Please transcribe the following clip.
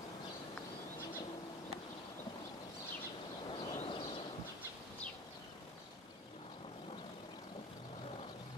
(no speech)